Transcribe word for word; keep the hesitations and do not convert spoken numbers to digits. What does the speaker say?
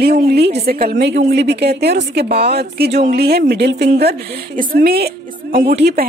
उंगली जिसे कलमे की उंगली भी कहते हैं, और उसके बाद की जो उंगली है मिडिल फिंगर, इसमें अंगूठी पहन।